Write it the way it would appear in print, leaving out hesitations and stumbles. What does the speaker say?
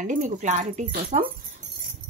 అండి మీకు క్లారిటీ కోసం.